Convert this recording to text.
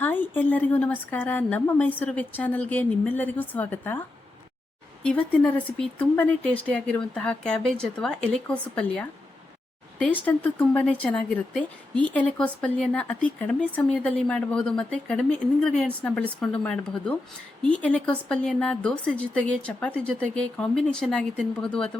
Hi, ಎಲ್ಲರಿಗೂ ನಮಸ್ಕಾರ. ನಮ್ಮ ಮೈಸೂರು ವೆಜ್ ಚಾನಲ್ಗೆ ನಿಮ್ಮೆಲ್ಲರಿಗೂ ಸ್ವಾಗತ. ಇವತ್ತಿನ ರೆಸಿಪಿ ತುಂಬಾನೇ ಟೇಸ್ಟಿಯಾಗಿರುವಂತಹ ಕ್ಯಾಬೇಜ್ ಅಥವಾ ಎಲೆಕೋಸು ಪಲ್ಯ. ಟೇಸ್ಟ್ ಅಂತೂ ತುಂಬಾನೇ ಚೆನ್ನಾಗಿರುತ್ತೆ. ಈ ಎಲೆಕೋಸು ಪಲ್ಯನ ಅತಿ ಕಡಿಮೆ ಸಮಯದಲ್ಲಿ ಮಾಡಬಹುದು ಮತ್ತು ಕಡಿಮೆ ಇಂಗ್ರೀಡಿಯೆಂಟ್ಸ್ನ ಬಳಸ್ಕೊಂಡು ಮಾಡಬಹುದು. ಈ ಎಲೆಕೋಸು ಪಲ್ಯನ ದೋಸೆ ಜೊತೆಗೆ, ಚಪಾತಿ ಜೊತೆಗೆ ಕಾಂಬಿನೇಷನ್ ಆಗಿ ತಿನ್ನಬಹುದು ಅಥವಾ.